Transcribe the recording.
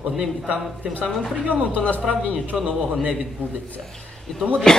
Одним і тим самим прийомом, то насправді нічого нового не відбудеться. І тому для